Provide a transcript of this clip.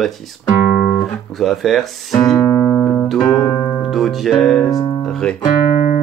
Baptisme. Donc ça va faire Si, Do, Do dièse, Ré.